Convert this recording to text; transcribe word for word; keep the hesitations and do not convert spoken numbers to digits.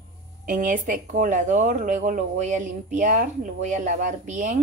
En este colador. Luego lo voy a limpiar, lo voy a lavar bien.